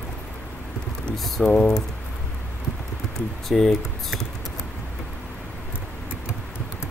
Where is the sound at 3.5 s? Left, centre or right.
Centre.